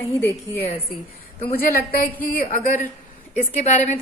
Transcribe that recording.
नहीं देखी है ऐसी। तो मुझे लगता है कि अगर इसके बारे में।